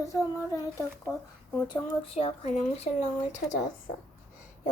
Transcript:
소문을 듣고 멍청각시와 가냘신랑을 찾아왔어.